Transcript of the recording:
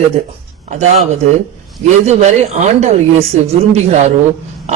அதாவது எதுவரை ஆண்டவர் இயேசு விரும்புகிறாரோ.